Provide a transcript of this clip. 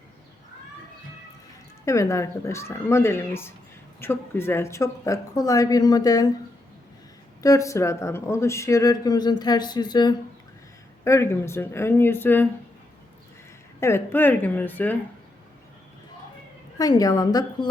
Evet arkadaşlar, modelimiz çok güzel, çok da kolay bir model. 4 sıradan oluşuyor örgümüzün ters yüzü, örgümüzün ön yüzü. Evet, bu örgümüzü hangi alanda kullanacağız?